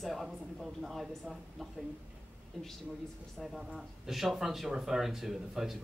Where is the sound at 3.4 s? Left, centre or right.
Centre.